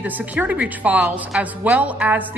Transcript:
The security breach files, as well as